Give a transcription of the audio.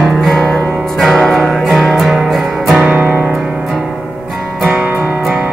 Entire.